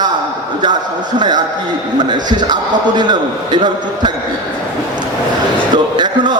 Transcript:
যা সমস্যা নাই, আর কি মানে শেষ আর কতদিন এভাবে চুপ থাকবি। তো এখনো।